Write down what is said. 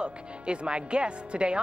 Is my guest today.